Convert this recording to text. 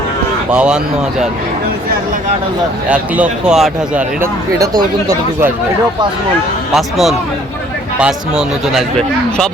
52,000। 1,08,000। এটা তো ওজন কতটুকু আসবে? এটাও 5 মণ। 5 মণ, 5 মণ ওজন আসবে সব।